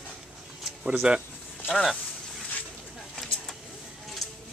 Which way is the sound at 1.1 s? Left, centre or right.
Centre.